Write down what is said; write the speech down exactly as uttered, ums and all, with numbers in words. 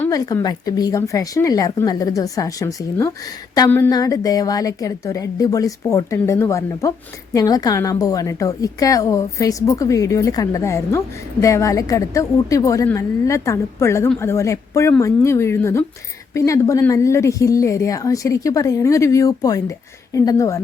Welcome back to Begum Fashion. എല്ലാവർക്കും നല്ലൊരു ദിവസം ആശംസിക്കുന്നു. തമിഴ്നാട് ദേവാലയ്ക്കടുത്ത് ഒരു അടിപൊളി സ്പോട്ട് ഉണ്ടെന്ന് പറഞ്ഞപ്പോൾ ഞങ്ങൾ കാണാൻ പോവാണ് കേട്ടോ. ഇക്ക ഫേസ്ബുക്ക് വീഡിയോയിൽ കണ്ടതായിരുന്നു. ദേവാലയ്ക്കടുത്ത് ഊട്ടി പോലെ നല്ല തണുപ്പുള്ളതും അതുപോലെ എപ്പോഴും മഞ്ഞ് വീഴുന്നതും പിന്നെ അതുപോലെ നല്ലൊരു ഹിൽ ഏരിയ, ശരിക്കും പറയുകയാണെങ്കിൽ ഒരു വ്യൂ പോയിന്റ് ഉണ്ടെന്ന് പറഞ്ഞു.